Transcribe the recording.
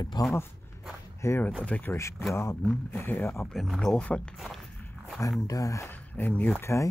Path here at the Vicarage Garden here up in Norfolk and in UK.